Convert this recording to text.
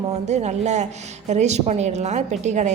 வந்து நல்லா ரீச் பண்ணிடலாம் பெட்டி கடை.